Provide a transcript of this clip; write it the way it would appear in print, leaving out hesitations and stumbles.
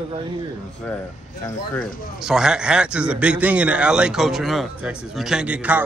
Right here. So hats is a big thing in the LA culture, huh? Texas You can't get caught.